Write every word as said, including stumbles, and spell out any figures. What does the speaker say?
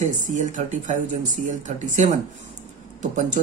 CL thirty five જેમ CL thirty seven, તો પંચોતેર.